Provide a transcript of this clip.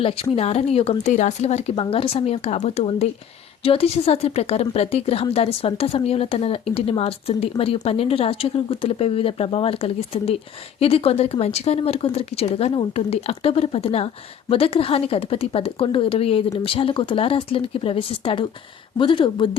లక్ష్మీనారాయణ యోగంతో ఈ రాశుల వారికి బంగారు సమయం కాబోతూ ఉంది. జ్యోతిష శాస్త్రం ప్రకారం ప్రతి గ్రహం దాని స్వంత సమయంలో తన ఇంటిని మారుస్తుంది మరియు 12 రాశిచక్ర గుర్తులపై వివిధ ప్రభావాలు కలిగిస్తుంది. ఇది కొందరికి మంచిగాను మరికొందరికి చెడుగాను ఉంటుంది. అక్టోబర్ 10న బుధగ్రహానికి అధిపతి 11:25 తులారాశిలోనికి ప్రవేశిస్తాడు. బుధుడు బుద్ధి